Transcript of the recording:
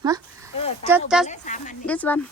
ฮะ เออ Just สามอันนี้ This one.